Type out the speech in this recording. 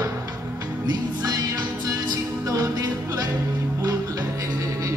你这样子情到底累不累？